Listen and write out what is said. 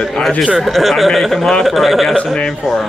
I make them up or I guess a name for them.